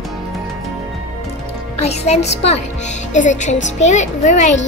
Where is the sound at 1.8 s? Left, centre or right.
Centre.